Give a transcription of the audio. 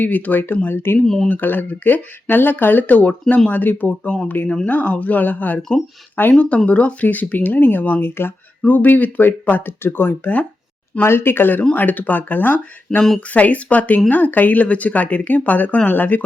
With white மல்டின்னு 3 colour இருக்குது. நல்லா கழுத்தை ஒட்டின மாதிரி போட்டோம் அப்படின்னம்னா அவ்வளோ அழகாக இருக்கும். 550 ரூபா ஃப்ரீ ஷிப்பிங்கில் நீங்கள் வாங்கிக்கலாம். Ruby with white பார்த்துட்ருக்கோம் இப்போ. மல்டி கலரும் அடுத்து பார்க்கலாம். நமக்கு சைஸ் பார்த்தீங்கன்னா கையில் வச்சு காட்டியிருக்கேன். பதக்கம் நல்லாவே.